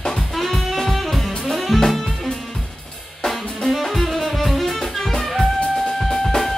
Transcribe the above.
(no speech)